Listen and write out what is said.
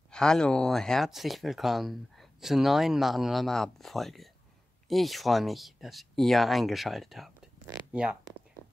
Hallo, herzlich willkommen zur neuen Manuel am Abend Folge. Ich freue mich, dass ihr eingeschaltet habt. Ja.